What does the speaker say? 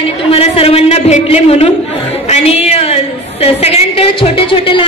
आणि तुम्हाला सर्वांना भेटले म्हणून. आणि सगळ्यांकडे छोटे छोटे लहान.